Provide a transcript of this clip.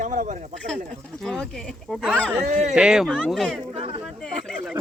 Camera பாருங்க, பக்கத்துல. Okay. ஏய்.